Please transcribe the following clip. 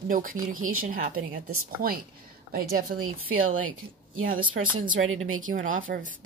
No communication happening at this point. But I definitely feel like, yeah, this person's ready to make you an offer.